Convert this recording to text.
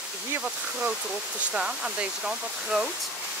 Hier wat groter op te staan, aan deze kant wat groot.